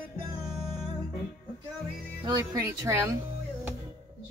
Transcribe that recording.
Really pretty trim.